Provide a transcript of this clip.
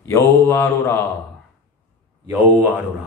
여호와로라, 여호와로라.